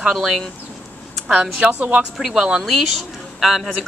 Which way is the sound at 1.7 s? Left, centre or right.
Right.